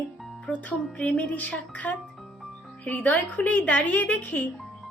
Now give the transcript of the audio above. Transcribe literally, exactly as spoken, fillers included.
প্রথম প্রেমেরই সাক্ষাৎ। হৃদয় খুলেই দাঁড়িয়ে দেখি।